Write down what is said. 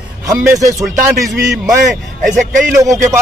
हम में से सुल्तान रिजवी, मैं, ऐसे कई लोगों के पास।